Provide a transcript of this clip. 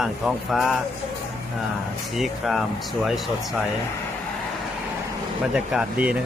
างท้องฟ้า สีครามสวยสดใส บรรยากาศดีนะ